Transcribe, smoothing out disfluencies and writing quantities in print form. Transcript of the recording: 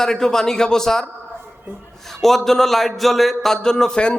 একটু পানি খাবো স্যার। ওর জন্য লাইট জ্বলে, তার জন্য ফ্যান।